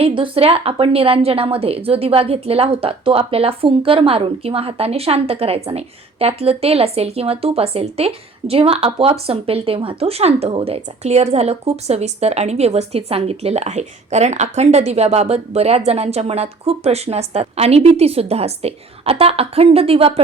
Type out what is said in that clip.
आणि दुसऱ्या आपण निरांजनामध्ये जो दिवा घेतलेला होता तो आपल्याला फुंकर मारून किंवा हाताने शांत करायचा नाही. त्यातलं तेल असेल किंवा तूप असेल ते जेव्हा आपोआप संपेल तेव्हा तो शांत होऊ द्यायचा. क्लिअर झालं? खूप सविस्तर आणि व्यवस्थित सांगितलेलं आहे, कारण अखंड दिव्याबाबत बऱ्याच जणांच्या मनात खूप प्रश्न असतात आणि भीतीसुद्धा असते. आता अखंड दिवा.